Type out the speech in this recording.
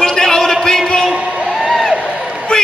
Wasn't it older people? We